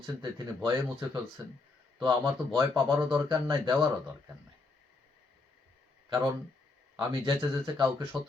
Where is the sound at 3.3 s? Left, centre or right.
Centre.